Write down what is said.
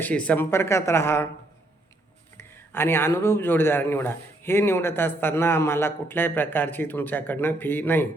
संपर्कात राहा आणि अनुरूप जोडीदार निवडा. हे निवडत असताना आम्हाला कुठल्याही प्रकारची तुमच्याकडनं फी नाही.